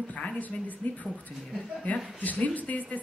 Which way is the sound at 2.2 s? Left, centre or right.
Left.